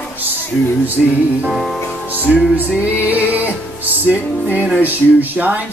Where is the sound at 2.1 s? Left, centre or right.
Right.